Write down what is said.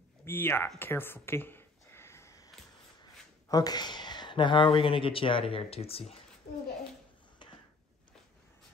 Yeah, careful, okay? Okay, now how are we gonna get you out of here, Tootsie? Okay.